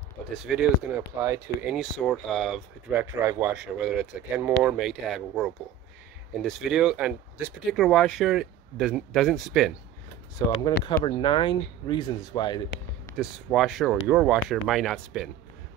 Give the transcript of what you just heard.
But this video is going to apply to any sort of direct drive washer, whether it's a Kenmore, Maytag, or Whirlpool. In this video, and this particular washer doesn't spin. So I'm going to cover 9 reasons why this washer or your washer might not spin.